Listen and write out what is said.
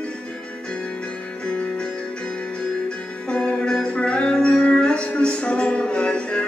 For that rather restless soul I.